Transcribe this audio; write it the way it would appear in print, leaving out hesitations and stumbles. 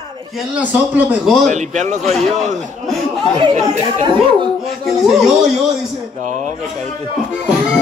¿Quién la sopla mejor? Me limpiaron los oídos. ¿Quién dice? Yo, dice. No, me caíste.